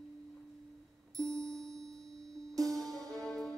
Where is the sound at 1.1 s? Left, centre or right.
Right.